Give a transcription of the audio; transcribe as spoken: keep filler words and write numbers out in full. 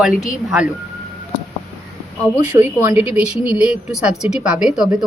Quality ভালো। অবশ্যই quantity বেশি নিলে একটু সাবসিডি পাবে, তবে।